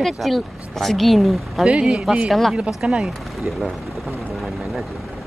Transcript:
Kecil segini, tapi dilepaskan lah. Dilepaskan lagi. Iyalah, kita kan mau main-main aja.